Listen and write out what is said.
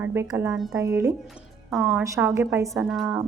ಮಾಡಬೇಕಲ್ಲ ಅಂತ ಹೇಳಿ ಶಾವಿಗೆ ಪಾಯಸನ.